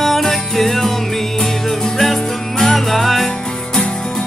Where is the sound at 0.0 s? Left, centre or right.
Centre.